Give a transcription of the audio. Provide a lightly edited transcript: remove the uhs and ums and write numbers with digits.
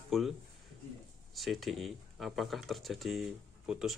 Full CDI, apakah terjadi putus.